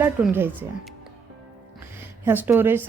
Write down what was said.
लाटून घ्यायचे. ह्या स्टोरेज.